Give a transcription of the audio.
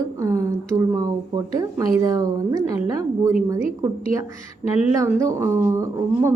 தூள் மாவு போட்டு மைதாவை வந்து நல்லா பூரி மாதிரி குட்டியாக நல்லா வந்து ரொம்ப.